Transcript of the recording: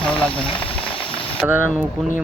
ভালো লাগবে না। দাদারা নৌকো নিয়ে।